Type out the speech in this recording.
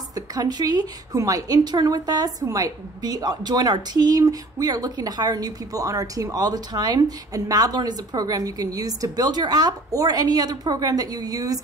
The country who might intern with us, who might join our team. We are looking to hire new people on our team all the time, and MadLearn is a program you can use to build your app or any other program that you use.